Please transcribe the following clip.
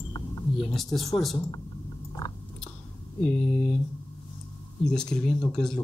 Y en este esfuerzo, y describiendo qué es lo